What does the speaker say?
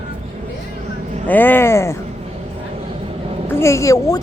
예. 그게 이게.